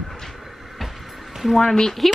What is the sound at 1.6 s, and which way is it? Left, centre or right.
Speech, centre.